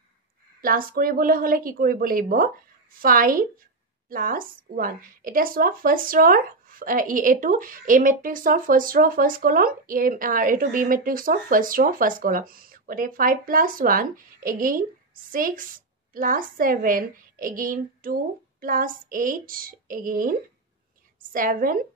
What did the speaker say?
Plus কৰিবলৈ হ'লে কি কৰিব লাগিব? 5 plus 1। এতিয়া চোৱা, ফাৰ্ষ্ট ৰৰ এইটো এ মেট্ৰিক্সৰ ফাৰ্ষ্ট ৰ ফাৰ্ষ্ট কলম, এইটো বি মেট্ৰিক্সৰ ফাৰ্ষ্ট ৰ ফাৰ্ষ্ট কলম। গতিকে 5 plus 1, again 6 plus 7, again 2 plus 8, again 7।